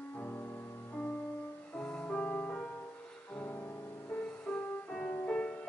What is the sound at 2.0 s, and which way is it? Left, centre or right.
Music, left.